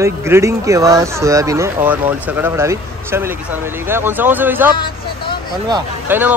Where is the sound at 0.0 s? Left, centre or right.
Centre.